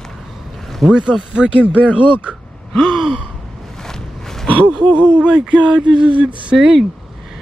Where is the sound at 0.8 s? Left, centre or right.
Right.